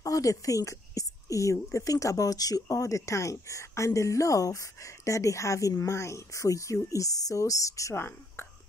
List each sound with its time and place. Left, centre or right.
0.0 s a woman's voice: left
7.9 s speech: left